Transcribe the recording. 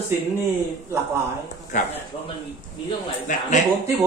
ศิลป์นี่หลากหลาย ครับ เพราะมันมีต้องหลายสาย ที่ผม